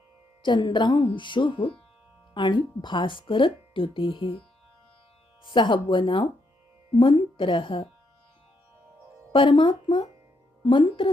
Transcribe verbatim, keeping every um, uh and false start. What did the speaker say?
चंद्रांशुः आणि भास्करद्युतेः. सहावं नाव मंत्रः. परमात्मा मंत्र.